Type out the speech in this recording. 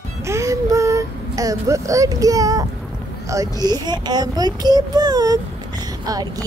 Amber, amber उठ गया और ये है एम्बर की बुक और ये।